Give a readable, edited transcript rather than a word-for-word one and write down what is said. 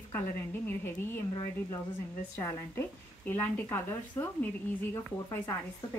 Colour అండి. మీరు heavy embroidery blouses invest చేయాలంటే ఇలాంటి కలర్స్ మీరు ఈజీగా 4-5 శారీస్తో.